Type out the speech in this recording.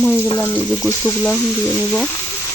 হয়ে গেলে আমি যে গোস্তগুলো এখন দিয়ে নেব।